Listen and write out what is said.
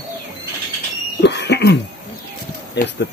Este.